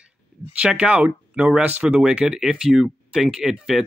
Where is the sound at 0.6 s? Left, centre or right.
Centre.